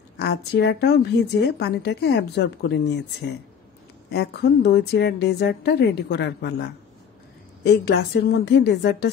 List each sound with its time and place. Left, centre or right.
0.2 s a woman's voice: left